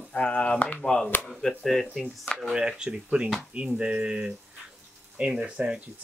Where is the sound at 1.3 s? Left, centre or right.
Centre.